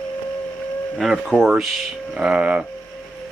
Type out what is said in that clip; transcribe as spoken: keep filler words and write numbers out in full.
And of course, uh,